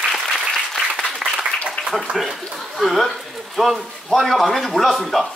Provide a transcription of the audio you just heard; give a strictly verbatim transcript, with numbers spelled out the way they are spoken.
그래. 끝. 전 호환이가 막내인 줄 몰랐습니다.